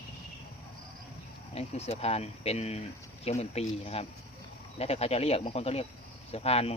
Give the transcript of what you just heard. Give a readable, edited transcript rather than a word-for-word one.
นั่นคือเสือพานเป็นเขียวหมื่นปีนะครับ แล้วแต่ใครจะเรียกบางคนก็เรียกเสือพาน